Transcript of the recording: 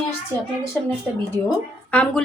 আসছি আপনাদের সামনে একটা ভিডিও। আমগুলি।